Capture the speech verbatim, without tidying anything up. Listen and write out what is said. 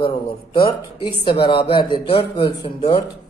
Olur dörd. X də bərabərdir dörd bölsün dörd.